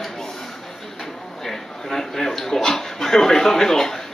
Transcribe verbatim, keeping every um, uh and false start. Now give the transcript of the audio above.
OK，可能可能有听过，我以为都没什么。